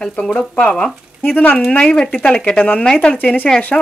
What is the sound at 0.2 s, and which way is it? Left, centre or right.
Speech, centre.